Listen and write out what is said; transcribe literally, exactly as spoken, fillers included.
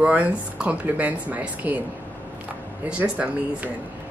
Bronze complements my skin. It's just amazing.